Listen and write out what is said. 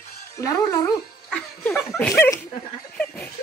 Laro, laro.